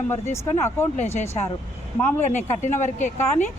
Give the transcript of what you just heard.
Number తీసుకొని అకౌంట్లో వేసేసారు. మామూలుగా నేను కట్టిన వరకే. కానీ.